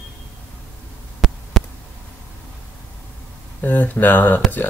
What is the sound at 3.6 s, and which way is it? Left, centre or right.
Speech, left.